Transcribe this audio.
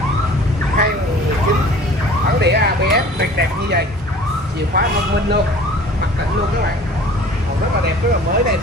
2019, bản đĩa ABS đẹp đẹp như vậy, chìa khóa thông minh luôn, mặc định luôn các bạn, còn rất là đẹp, rất là mới đây.